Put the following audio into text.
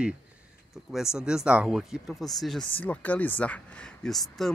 Tô começando desde a rua aqui para você já se localizar. Estamos